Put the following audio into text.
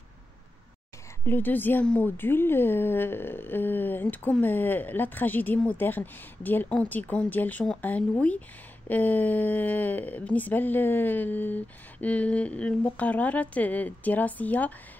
Le deuxième module عندكم la tragédie moderne ديال اونتيغون ديال Jean Anouilh. بالنسبة للمقررات الدراسية.